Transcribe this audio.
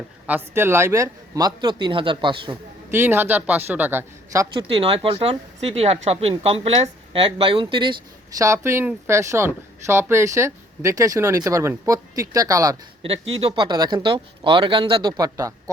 আজকের লাইভের মাত্র 3500, 3500 টাকায়। 67 নয়াপল্টন সিটি হাট shopping complex, 1/29, Shafin fashion শপে এসে দেখে শুনে নিতে পারবেন। প্রত্যেকটা কালার। এটা কি দোপাট্টা দেখেন তো, অর্গানজা দোপাট্টা।